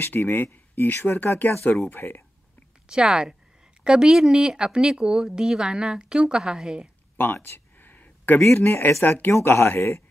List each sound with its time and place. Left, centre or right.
0.0 s speech: left
2.9 s speech: centre
7.4 s a sound: left
8.5 s speech: left